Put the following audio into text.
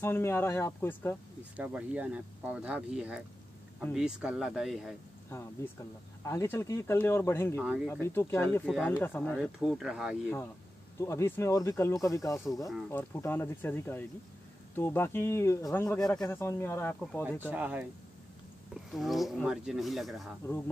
समझ में आ रहा है आपको इसका? इसका बढ़िया है, पौधा भी है, अब 20 कल्ला दे है। हाँ, 20 कल्ला। आगे चल के ये कल्ले और बढ़ेंगे। आगे अभी तो क्या ये फुटान का समय है, फूट रहा है ये। हाँ, तो अभी इसमें और भी कल्लों का विकास होगा। हाँ। और फुटान अधिक से अधिक आएगी। तो बाकी रंग वगैरह कैसा समझ में आ रहा है आपको पौधे का? अच्छा है, तो रोग मर्ज नहीं लग रहा। रोग।